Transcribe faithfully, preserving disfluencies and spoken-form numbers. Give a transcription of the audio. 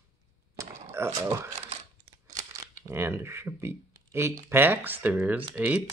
Uh-oh. And there should be eight packs. There is eight.